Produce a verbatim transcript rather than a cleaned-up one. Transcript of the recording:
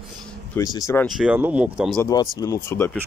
То есть, если раньше я, ну, мог там за двадцать минут сюда пешком.